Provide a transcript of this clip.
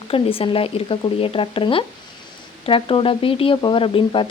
கண்டிஷனில் இருக்கக்கூடிய டிராக்டருங்க. டிராக்டரோட பிடிஓ பவர் அப்படின்னு.